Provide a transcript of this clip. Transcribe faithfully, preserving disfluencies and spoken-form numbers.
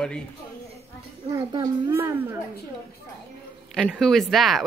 No, the mama. And who is that?